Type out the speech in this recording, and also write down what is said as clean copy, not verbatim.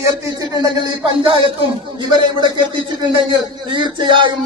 എത്തിച്ചിട്ടുണ്ടെങ്കിൽ, ഈ പഞ്ചായത്തും ഇവരെ ഇവിടെ എത്തിച്ചിട്ടുണ്ടെങ്കിൽ തീർച്ചയായും.